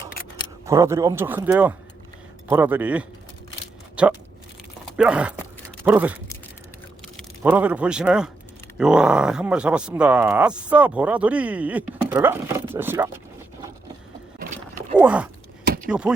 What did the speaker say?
보라돌이 엄청 큰데요. 보라돌이. 자, 야, 보라돌이. 보라돌이 보이시나요? 우와, 한 마리 잡았습니다. 아싸, 보라돌이. 들어가, 자식아. 우와, 이거 보이.